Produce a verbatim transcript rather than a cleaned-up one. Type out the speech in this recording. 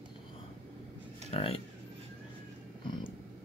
Alright.